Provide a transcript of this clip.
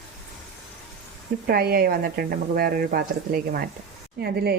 ഇത് ഫ്രൈ ആയി വന്നിട്ടുണ്ട്. നമുക്ക് വേറൊരു പാത്രത്തിലേക്ക് മാറ്റാം. ഇനി അതിലേക്ക്